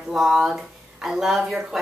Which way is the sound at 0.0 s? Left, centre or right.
Centre.